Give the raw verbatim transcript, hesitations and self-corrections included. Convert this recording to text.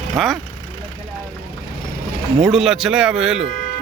ఆ? మూడు లక్షల యాభై వేలు.